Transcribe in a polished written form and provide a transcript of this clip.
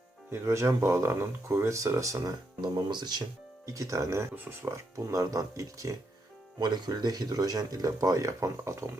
Hidrojen bağlarının kuvvet sırasını anlamamız için iki tane husus var. Bunlardan ilki molekülde hidrojen ile bağ yapan atomlar.